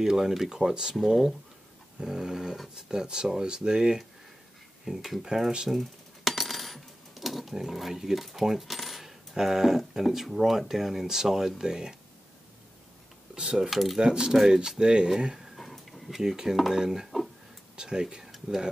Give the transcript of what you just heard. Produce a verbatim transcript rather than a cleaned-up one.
It'll only be quite small. Uh, it's that size there in comparison. Anyway, you get the point. Uh, and it's right down inside there. So from that stage there, you can then take that.